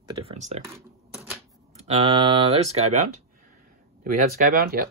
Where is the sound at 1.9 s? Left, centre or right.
Right.